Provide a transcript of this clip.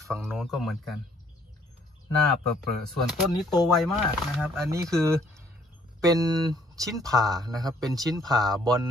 ฝั่งโน้นก็เหมือนกัน หน้าเปรอะๆส่วนต้นนี้โตไวมากนะครับ อันนี้คือ เป็นชิ้นผ่านะครับ เป็นชิ้นผ่าบอน